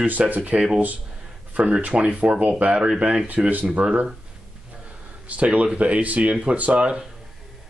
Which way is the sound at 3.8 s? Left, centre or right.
Right.